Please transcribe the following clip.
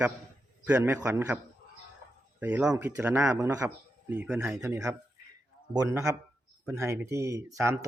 กับเพื่อนแม่ขวัญครับ ไปลองพิจารณาเบิ่งเนาะครับ นี่เพื่อนให้เท่านี้ครับ บนเนาะครับ เพื่อนให้ไปที่สาม